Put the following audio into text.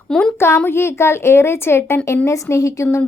മുൻ കാമുകിയേക്കാൾ ഏറെ ചേട്ടൻ എന്നെ സ്നേഹിക്കുന്നുണ്ട്.